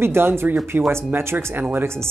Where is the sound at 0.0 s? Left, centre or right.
Right.